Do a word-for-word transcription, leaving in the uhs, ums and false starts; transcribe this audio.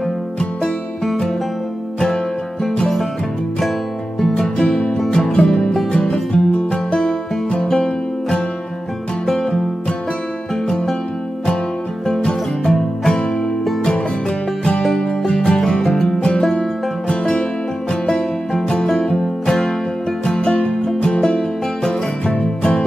(no speech)